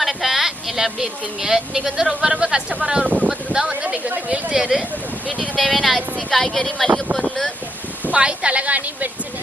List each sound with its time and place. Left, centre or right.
0.0 s speech: centre; by 4.1 s right
4.5 s speech: centre
5.6 s speech: centre
8.0 s a woman's voice: right